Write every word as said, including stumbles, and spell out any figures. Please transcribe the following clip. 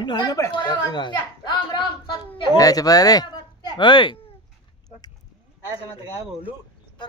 राम राम सत्य। ए चुप रे ओए। ऐसे मत कह बोलू।